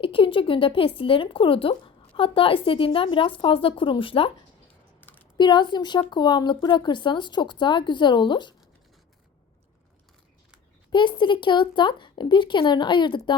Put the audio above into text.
İkinci günde pestillerim kurudu. Hatta istediğimden biraz fazla kurumuşlar. Biraz yumuşak kıvamlık bırakırsanız çok daha güzel olur. Pestili kağıttan bir kenarını ayırdıktan